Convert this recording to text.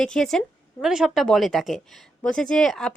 দেখিয়েছেন, মানে সবটা বলে তাকে, বলছে যে।